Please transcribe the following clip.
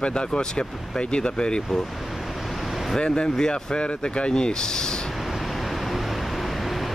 550 περίπου. Δεν ενδιαφέρεται κανείς.